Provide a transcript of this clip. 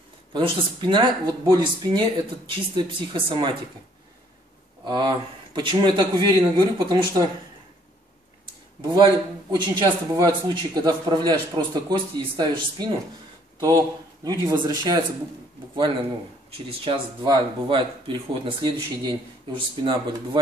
Потому что спина, вот боли в спине, это чистая психосоматика. А почему я так уверенно говорю? Потому что очень часто бывают случаи, когда вправляешь просто кости и ставишь спину, то люди возвращаются буквально, ну, через час-два, бывает, переходят на следующий день, и уже спина болит. Бывает.